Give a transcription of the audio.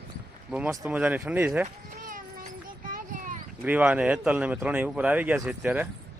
બહુ મસ્ત મજાની ઠંડી છે. ગ્રીવા અને હેતલ ને અમે ત્રણેય ઉપર આવી ગયા છે અત્યારે.